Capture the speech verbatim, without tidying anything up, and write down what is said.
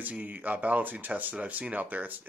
uh, balancing tests that I've seen out there. It's,